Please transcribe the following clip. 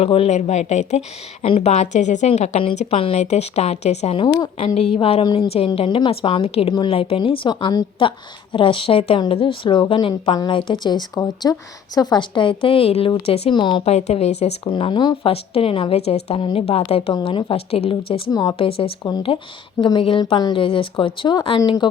కూడా లేరు బయట అయితే. అండ్ బాత్ చేసేసి ఇంక అక్కడి నుంచి పనులు అయితే స్టార్ట్ చేశాను. అండ్ ఈ వారం నుంచి ఏంటంటే మా స్వామికి ఇడుముళ్ళు అయిపోయినాయి. సో అంత రష్ అయితే ఉండదు, స్లోగా నేను పనులు అయితే చేసుకోవచ్చు. సో ఫస్ట్ అయితే ఇల్లు ఊడ్చేసి మాప్ అయితే వేసేసుకున్నాను. ఫస్ట్ నేను అవే చేస్తానండి, బాత్ అయిపోగానే ఫస్ట్ ఇల్లు ఊడ్చేసి మాప్ వేసేసుకుంటే ఇంకా మిగిలిన పనులు చేసేసుకోవచ్చు. అండ్ ఇంకొక